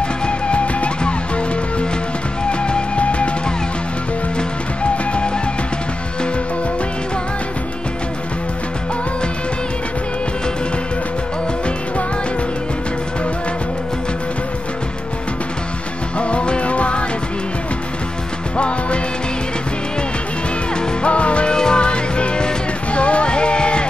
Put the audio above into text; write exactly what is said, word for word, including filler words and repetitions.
All we want is here. All we need is here. All we want is here. Just go ahead. All we want is here. All we need is here. All we want is here. Just go ahead.